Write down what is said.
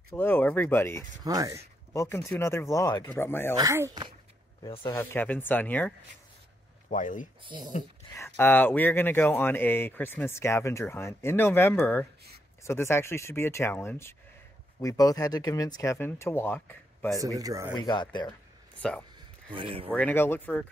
Hello, everybody. Hi. Welcome to another vlog. I brought my elf. Hi. We also have Kevin's son here, Wiley. We are going to go on a Christmas scavenger hunt in November. So this actually should be a challenge. We both had to convince Kevin to walk, but we got there. So we're going to go look for